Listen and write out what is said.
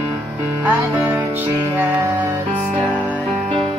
I heard she had a style.